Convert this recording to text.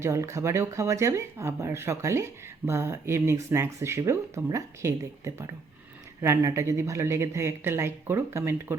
জলখাবারেও খাওয়া যাবে, আবার সকালে বা ইভিনিং স্ন্যাক্স হিসেবেও তোমরা খেয়ে দেখতে পারো। রান্নাটা যদি ভালো লেগে থাকে একটা লাইক করো, কমেন্ট করো।